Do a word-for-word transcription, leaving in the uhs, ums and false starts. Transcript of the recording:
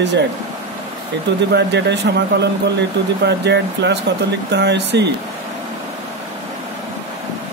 Z. E to the power জেডের সমাকলন করলে e to the power z plus কত লিখতে হয়? সি।